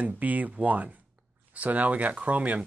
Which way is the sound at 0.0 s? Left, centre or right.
Right.